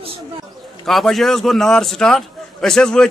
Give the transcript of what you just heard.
11 بجے حظ گوٚو نار سٹارٹ۔ أسۍ حظ وٲتۍ۔